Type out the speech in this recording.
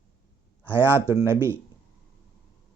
ஹயாத்துன் நபி.